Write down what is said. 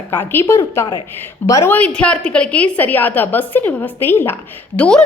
ಬರುತ್ತಾರೆ. ಬರುವ ವಿದ್ಯಾರ್ಥಿಗಳಿಗೆ ಸರಿಯಾದ ಬಸ್ಸಿನ ವ್ಯವಸ್ಥೆ ಇಲ್ಲ. ದೂರ.